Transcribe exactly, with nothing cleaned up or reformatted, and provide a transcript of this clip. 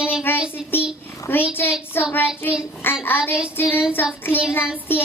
University, Richard Sobratri, and other students of Cleveland State.